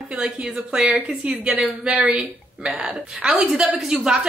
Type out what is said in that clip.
I feel like he is a player because he's getting very mad. I only did that because you laughed